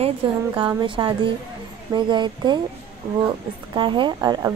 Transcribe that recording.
जो हम गांव में शादी में गए थे वो उसका है। और अब।